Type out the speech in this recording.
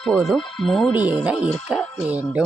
எப்போதும் மூடியே தான் இருக்க வேண்டும்.